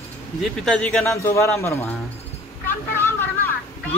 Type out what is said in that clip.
जी पिताजी का नाम शोभाराम वर्मा है। संतराम वर्मा।